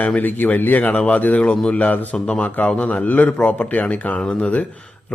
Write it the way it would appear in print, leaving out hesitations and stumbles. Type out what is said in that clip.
ഫാമിലിക്ക് വലിയ കടബാധ്യതകളൊന്നുമില്ലാതെ സ്വന്തമാക്കാവുന്ന നല്ലൊരു പ്രോപ്പർട്ടിയാണ് ഈ കാണുന്നത്.